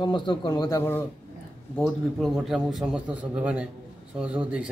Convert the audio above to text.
ସମସ୍ତ କର୍ମକର୍ତ୍ତା ଆମର ବହୁତ ବିପୁଳ ଭୋଟରେ ଆମକୁ ସମସ୍ତ ସଭ୍ୟମାନେ ସହଯୋଗ ଦେଇଛନ୍ତି।